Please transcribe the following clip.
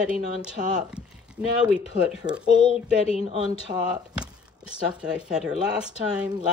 Bedding on top. Now we put her old bedding on top, the stuff that I fed her last time.